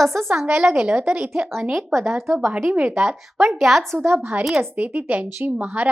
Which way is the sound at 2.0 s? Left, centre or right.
Right.